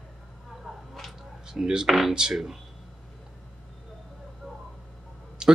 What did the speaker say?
So I'm just going to.